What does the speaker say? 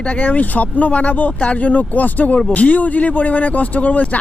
এটাকে আমি স্বপ্ন বানাবো, তার জন্য কষ্ট করব, হিউজলি পরিমাণে কষ্ট করবো।